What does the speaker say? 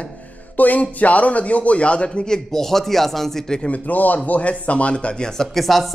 तो इन चारों नदियों को याद रखने की एक बहुत ही आसान सी ट्रिक है मित्रों, और वो है समानता। जी हां, सबके साथ।